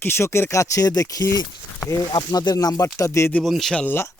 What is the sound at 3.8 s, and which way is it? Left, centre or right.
Speech, left.